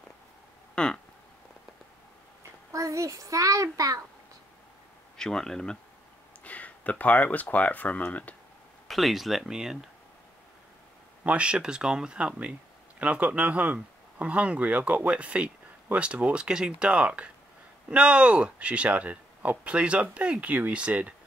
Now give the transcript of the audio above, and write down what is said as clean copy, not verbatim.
What is he sad about? She won't let him in. The pirate was quiet for a moment. Please let me in. My ship has gone without me, and I've got no home. I'm hungry, I've got wet feet. Worst of all, it's getting dark. No! She shouted. Oh, please, I beg you, he said.